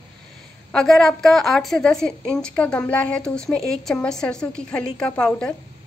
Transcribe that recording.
अगर आपका 8 से 10 इंच का गमला है तो उसमें 1 चम्मच सरसों की खली का पाउडर।